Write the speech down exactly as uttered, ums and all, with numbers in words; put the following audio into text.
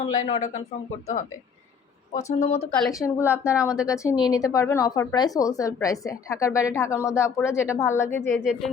Online order confirm করতে হবে। পছন্দ মতো কালেকশনগুলো আপনারা আমাদের কাছে নিয়ে নিতে পারবেন offer price, wholesale প্রাইসে। ঢাকার বাইরে, ঢাকার মধ্যে আপুরা যেটা ভালো লাগে, যে যেটা।